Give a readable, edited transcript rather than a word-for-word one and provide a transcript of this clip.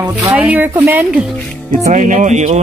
Highly recommend. I-try nyo, i.